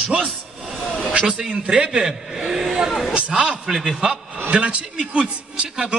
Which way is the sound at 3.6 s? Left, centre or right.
Centre.